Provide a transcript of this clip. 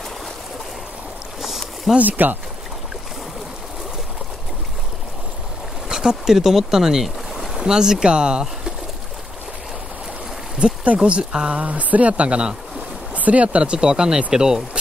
マジか。かかってると思ったのに。マジか。絶対50、あー、スレやったんかな。スレやったらちょっとわかんないですけど、